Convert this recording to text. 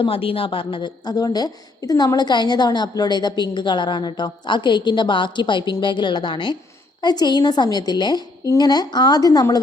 മതി എന്നാണ് പറഞ്ഞത്. അതുകൊണ്ട് ഇത് നമ്മൾ കഴിഞ്ഞ തവണ അപ്ലോഡ് ചെയ്ത പിങ്ക് കളറാണ് കേട്ടോ. ആ കേക്കിന്റെ ബാക്കി പൈപ്പിംഗ് ബാഗിലുള്ളതാണേ. അത് ചെയ്യുന്ന സമയത്തില്ലേ ഇങ്ങനെ ആദ്യം നമ്മൾ